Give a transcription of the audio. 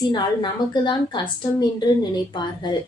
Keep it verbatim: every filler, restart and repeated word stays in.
பேசினால் நமக்குதான் கஷ்டம் என்று நினைப்பார்கள்.